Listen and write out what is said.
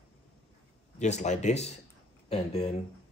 Just like this, and then